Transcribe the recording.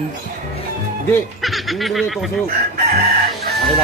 Hindi, yung reto ko sa'yo.